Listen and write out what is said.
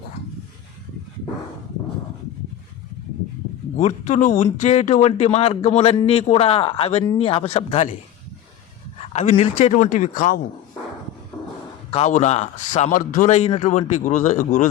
గుర్తును ఉంచేటువంటి మార్గములన్నీ కూడా అవన్నీ అపశబ్దాలే, అవి నిలిచేటువంటివి కావు. కావున సమర్థులైనటువంటి గురు.